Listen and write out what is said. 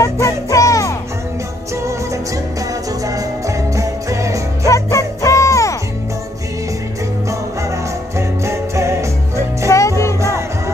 퇴퇴! 퇴퇴퇴! 퇴진하라.